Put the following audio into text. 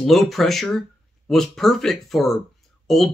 Low pressure was perfect for old